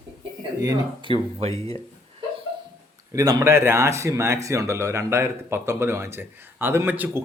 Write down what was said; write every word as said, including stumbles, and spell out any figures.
എനിക്ക് വയ്യ. ഇനി നമ്മുടെ രാശി മാക്സി ഉണ്ടല്ലോ, രണ്ടായിരത്തി പത്തൊമ്പത് വാങ്ങിച്ചേ, അതും വെച്ച്.